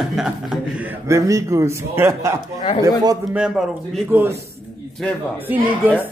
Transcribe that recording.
The Migos. The fourth member of Migos. Trevor. Si Migos.